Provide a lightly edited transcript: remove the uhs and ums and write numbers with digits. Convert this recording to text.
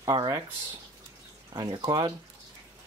RX on your quad.